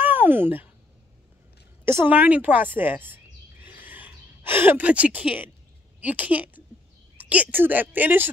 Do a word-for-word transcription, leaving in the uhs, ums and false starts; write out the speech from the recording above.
on. It's a learning process. But you can't, you can't get to that finish